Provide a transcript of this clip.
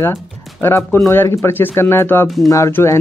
अगर आपको 9000 की परचेस करना है तो आप नार्जो